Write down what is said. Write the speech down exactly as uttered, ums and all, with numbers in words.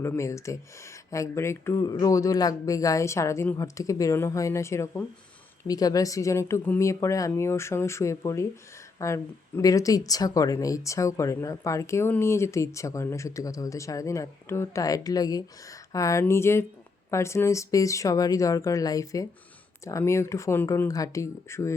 মেলতে। একবারে একটু রোদও লাগবে গায়ে, সারাদিন ঘর থেকে বেরোনো হয় না সেরকম। বিকালবেলা সৃজন একটু ঘুমিয়ে পড়ে, আমিও ওর সঙ্গে শুয়ে পড়ি। আর বেরোতে ইচ্ছা করে না, ইচ্ছাও করে না, পার্কেও নিয়ে যেতে ইচ্ছা করে না সত্যি কথা বলতে। সারাদিন এত টায়ার্ড লাগে, আর নিজের পার্সোনাল স্পেস সবারই দরকার লাইফে। তো আমিও একটু ফোন টোন ঘাঁটি শুয়ে।